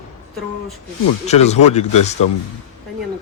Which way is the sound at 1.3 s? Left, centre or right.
Centre.